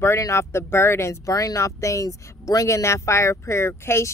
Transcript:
Burning off the burdens, burning off things, bringing that fire of purification.